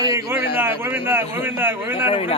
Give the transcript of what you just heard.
Govinda Govinda Govinda Govinda.